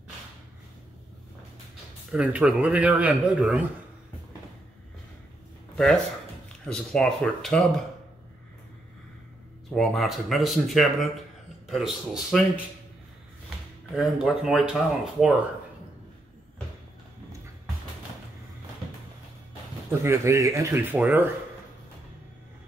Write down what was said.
Heading toward the living area and bedroom. Bath has a clawfoot tub, wall-mounted medicine cabinet, pedestal sink, and black and white tile on the floor. Looking at the entry foyer.